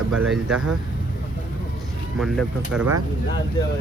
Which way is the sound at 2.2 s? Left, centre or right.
Centre.